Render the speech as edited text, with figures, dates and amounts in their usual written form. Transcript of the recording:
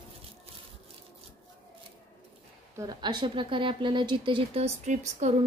तर अशा प्रकारे आपल्याला जिथं जिथं स्ट्रिप्स करून